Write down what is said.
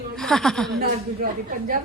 Not Gujarati, Punjabi.